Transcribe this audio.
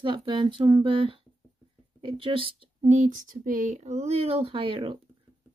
That burnt umber, it just needs to be a little higher up.